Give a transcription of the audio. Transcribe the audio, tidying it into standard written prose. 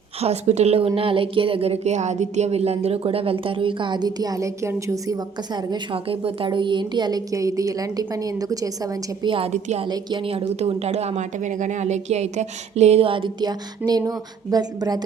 హాస్పిటల్లో ఉన్న అలేఖ్య దగ్గరికి ఆదిత్య వీళ్ళందరూ కూడా వెళ్తారు. ఇక ఆదిత్య అలేఖ్యను చూసి ఒక్కసారిగా షాక్ అయిపోతాడు. ఏంటి అలేఖ్య ఇది, ఇలాంటి పని ఎందుకు చేసావని చెప్పి ఆదిత్య అలేఖ్యని అడుగుతూ ఉంటాడు. ఆ మాట వినగానే అలేఖ్య అయితే లేదు ఆదిత్య, నేను.